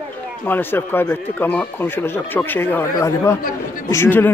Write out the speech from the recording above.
Maalesef kaybettik ama konuşulacak çok şey var galiba. Düşüncelerini.